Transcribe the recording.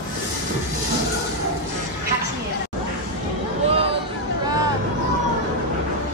Holy crap.